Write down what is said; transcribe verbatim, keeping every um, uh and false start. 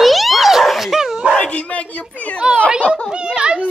Maggie, Maggie, you're peeing. Oh, are you peeing? I'm